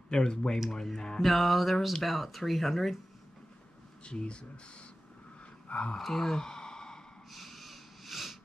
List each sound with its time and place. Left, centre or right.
0.1 s speech: left
1.2 s speech: centre
4.0 s speech: left
5.9 s speech: centre
7.2 s snort: centre